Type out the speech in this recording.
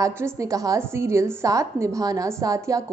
Actress ने कहा, serial साथ निभाना साथिया को।